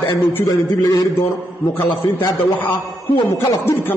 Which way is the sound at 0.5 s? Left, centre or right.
Left.